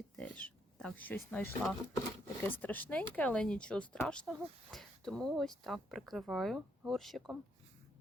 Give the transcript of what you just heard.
Теж. Так, щось знайшла таке страшненьке, але нічого страшного. Тому ось так прикриваю горщиком.